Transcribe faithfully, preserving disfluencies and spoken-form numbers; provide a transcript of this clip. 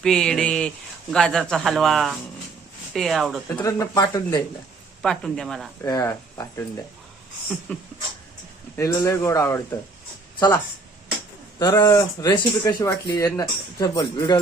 पेढे, गाजरचा हलवा ते आवडत. मित्रांनो, पाठवून द्यायला. पाठवून द्या मला. हा, पाठवून द्या. हिला लय गोड आवडतं. चला तर, रेसिपी कशी वाटली यांना? चल बोल व्हिडिओ.